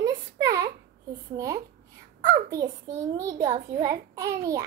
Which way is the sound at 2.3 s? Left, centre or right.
Centre.